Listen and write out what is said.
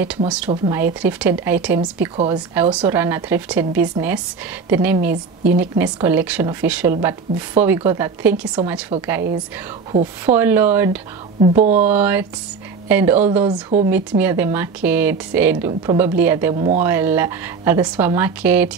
Most of my thrifted items because I also run a thrifted business. The name is Uniqueness Collection Official. But before we go that, thank you so much for guys who followed, bought, and all those who meet me at the market and probably at the mall, at the supermarket.